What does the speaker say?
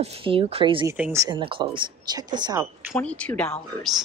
A few crazy things in the clothes. Check this out, $22.